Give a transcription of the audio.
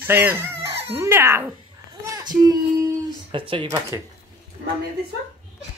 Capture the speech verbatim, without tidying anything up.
Say no! Cheese. Let's take your bucket. Mummy, have this one?